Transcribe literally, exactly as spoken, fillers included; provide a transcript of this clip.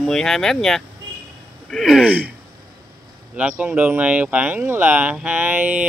mười hai mét nha. Là con đường này khoảng là hai.